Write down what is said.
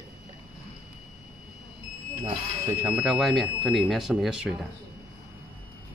那水全部在外面，这里面是没有水的。